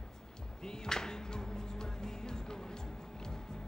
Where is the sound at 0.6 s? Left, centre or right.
Left.